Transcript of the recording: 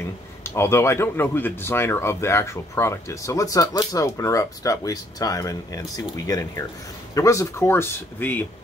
Although I don't know who the designer of the actual product is. So let's open her up, stop wasting time, and see what we get in here. There was, of course, the